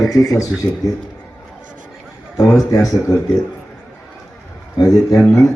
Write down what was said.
असू शकते, तेव्हाच ते असं करतात. म्हणजे त्यांना.